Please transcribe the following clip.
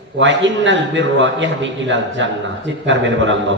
ওয়া ইন্নাল বিররা ইয়াহদি ইলাল জান্নাহ। চিৎকার মেরে বলে আল্লাহু।